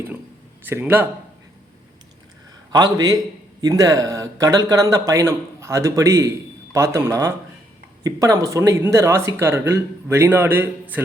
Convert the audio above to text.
சரிங்களா? ஆகவே இந்த கடல் கடந்த பயணம் அதுபடி பார்த்தோம்னா இப்போ நம்ம சொன்ன இந்த ராசிக்காரர்கள் வெளிநாடு.